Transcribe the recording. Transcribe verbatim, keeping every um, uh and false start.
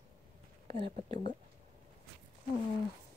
Gak dapet juga. Hmm.